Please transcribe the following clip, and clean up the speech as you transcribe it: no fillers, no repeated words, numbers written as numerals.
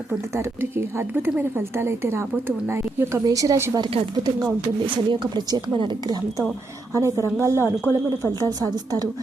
పొందుతారు. వీరికి అద్భుతమైన ఫలితాలు అయితే రాబోతూ ఉన్నాయి. ఈ యొక్క మేషరాశి వారికి అద్భుతంగా ఉంటుంది. శని యొక్క ప్రత్యేకమైన అనుగ్రహంతో అనేక రంగాల్లో అనుకూలమైన ఫలితాలు సాధిస్తారు.